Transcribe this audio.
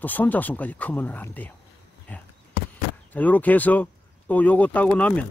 또 손자손까지 크면은 안 돼요. 예. 자, 요렇게 해서 또 요거 따고 나면.